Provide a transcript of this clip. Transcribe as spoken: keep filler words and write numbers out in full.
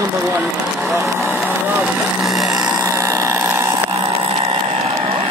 Number one.